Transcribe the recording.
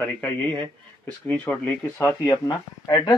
तरीका यही है कि स्क्रीनशॉट लेके साथ ही अपना एड्रेस।